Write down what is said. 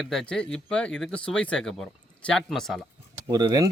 எடுத்தாச்சு. இப்போ இதுக்கு சுவை சேர்க்க போகிறோம். சாட் மசாலா ஒரு 2.